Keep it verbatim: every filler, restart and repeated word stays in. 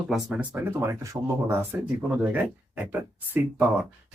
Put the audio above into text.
Plus minus পাইলে তোমার একটা সম্ভাবনা আছে যে কোনো জায়গায় একটা সিট পাওয়ার।